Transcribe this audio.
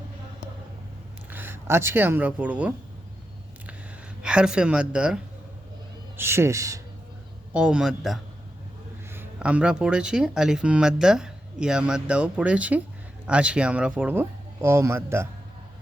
আজকে আমরা পড়ব হরফে মাদ্দার শেষ অ মাদ্দা। আমরা পড়েছি আলিফ মাদ্দা, ইয়া মাদ্দাও পড়েছি। আজকে আমরা পড়ব অ মাদ্দা।